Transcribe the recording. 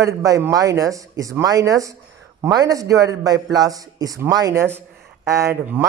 Divided by minus is minus, minus divided by plus is minus, and